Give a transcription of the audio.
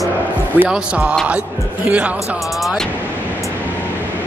We outside. We outside.